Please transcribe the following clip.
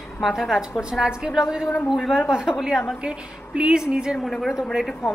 মাথা কাজ করছে না। আজকে ব্লগে যদি কোনো ভুলভাল কথা বলি আমাকে প্লিজ নিজের মনে করে তোমরা একটু ক্ষমা।